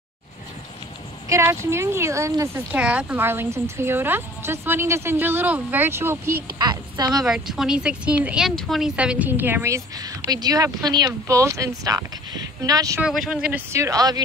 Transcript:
Good afternoon, Caitlin. This is Kara from Arlington Toyota. Just wanting to send you a little virtual peek at some of our 2016s and 2017 Camrys. We do have plenty of both in stock. I'm not sure which one's going to suit all of your